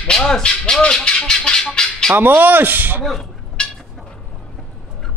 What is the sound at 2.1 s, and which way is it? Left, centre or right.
Speech, right.